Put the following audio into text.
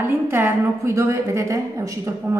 All'interno, qui dove vedete è uscito il pomodoro.